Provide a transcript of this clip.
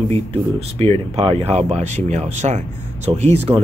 Be through the spirit and power of Yahweh Bahashim Yahawashi. So he's going